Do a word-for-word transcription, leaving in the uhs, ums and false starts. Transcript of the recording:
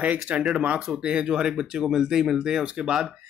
है, एक standard marks होते हैं जो हर एक बच्चे को मिलते ही मिलते हैं। उसके बाद।